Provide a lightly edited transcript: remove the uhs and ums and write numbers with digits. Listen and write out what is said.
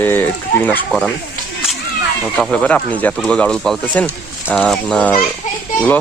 একটু কৃমিনাশক করান, তাহলে পরে আপনি যে এতগুলো গাড়ল পালতেছেন আপনার লস।